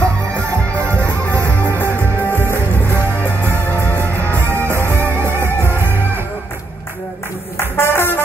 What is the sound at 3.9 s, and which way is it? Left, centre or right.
Music, right.